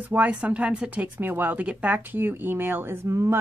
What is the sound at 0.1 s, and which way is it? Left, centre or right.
Speech, right.